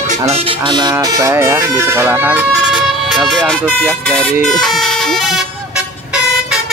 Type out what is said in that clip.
Anak-anak saya ya di sekolahan, tapi antusias dari.